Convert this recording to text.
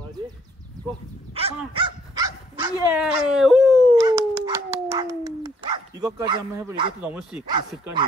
Ready? Go! 하나. 예! 오! 이것까지 한번 해볼. 이것도 넘을 수 있을까?